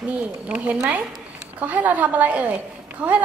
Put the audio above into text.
นี่หนูเห็นไหม เขาให้เราทำอะไรเอ่ยเขาให้